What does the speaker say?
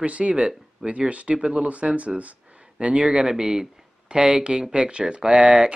Perceive it with your stupid little senses, then you're going to be taking pictures. Click.